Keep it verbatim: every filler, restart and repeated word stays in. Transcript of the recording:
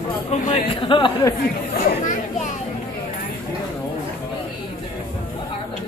Oh my God.